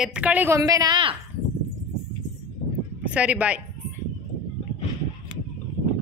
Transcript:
ಎತ್ಕೊಳ್ಳಿ ಗೊಂಬೆನಾ. ಸರಿ, ಬಾಯ್.